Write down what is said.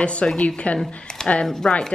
So you can write